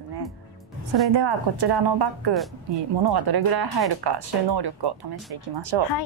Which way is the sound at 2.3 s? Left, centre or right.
Centre.